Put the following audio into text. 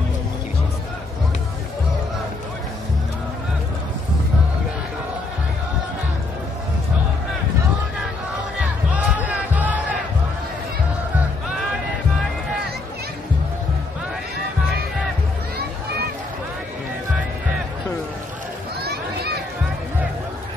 厳しいですね。